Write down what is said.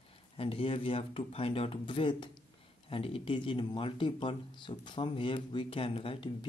And here we have to find out breadth, and it is in multiple, so from here we can write.